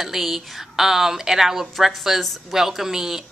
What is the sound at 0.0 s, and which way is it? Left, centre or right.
A woman's voice, centre.